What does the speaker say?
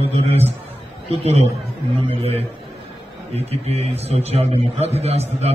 Doresc tuturor, în numele echipei social-democrate de asta dată.